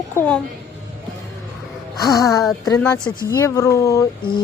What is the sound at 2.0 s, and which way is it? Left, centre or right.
A woman's voice, centre.